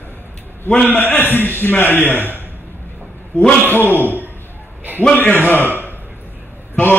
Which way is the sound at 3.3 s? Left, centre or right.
Left.